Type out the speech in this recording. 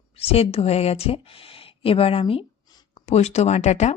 সেদ্ধ হয়ে গেছে। এবার আমি পোস্ত বাটাটা